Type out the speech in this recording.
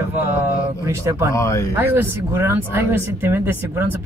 Cu niște bani. Ai o siguranță, ai un sentiment de siguranță.